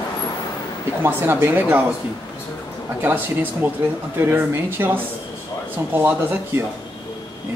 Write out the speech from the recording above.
Fica uma cena bem legal aqui. Aquelas tirinhas que eu mostrei anteriormente, elas são coladas aqui, ó.